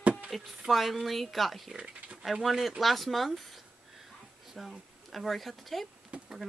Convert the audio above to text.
It finally got here. I won it last month, so I've already cut the tape. We're gonna